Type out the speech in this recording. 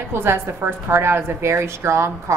Pentacles as the first card out is a very strong card.